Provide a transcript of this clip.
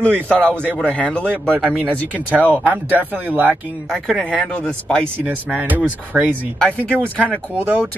Really thought I was able to handle it, but I mean, as you can tell, I'm definitely lacking. I couldn't handle the spiciness, man. It was crazy. I think it was kind of cool though to